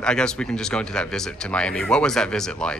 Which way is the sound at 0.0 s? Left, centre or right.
Centre.